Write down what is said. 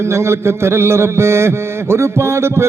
ഞങ്ങൾക്ക് തരല്ല റബ്ബേ. ഒരുപാട് പേർ.